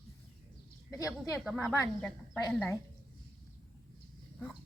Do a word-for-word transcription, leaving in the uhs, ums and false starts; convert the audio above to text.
ไปเที่ยวกรุงเทพกลับมาบ้านอยากไปอันไหน